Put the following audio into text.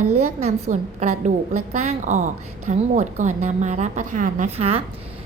เลือกนำส่วนกระดูกและก้างออกทั้งหมดก่อนนำมารับประทานนะคะ